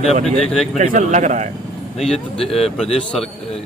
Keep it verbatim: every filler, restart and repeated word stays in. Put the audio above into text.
अपनी देख रेख में कैसा लग रहा है? नहीं, ये तो प्रदेश सर।